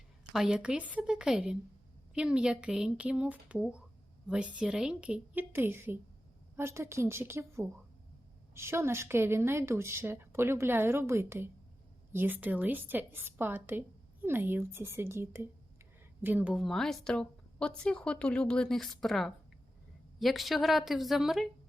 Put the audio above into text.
А який з себе Кевін? Він м'якенький, мов пух, весь сіренький і тихий, аж до кінчиків вух. Що наш Кевін найдужче полюбляє робити? Їсти листя і спати, і на гілці сидіти. Він був майстром оцих от улюблених справ. Якщо грати в замри,